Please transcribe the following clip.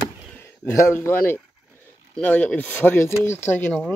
That was funny. Now I got my fucking things taken off.